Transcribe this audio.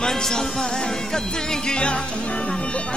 Mencapai ketinggian.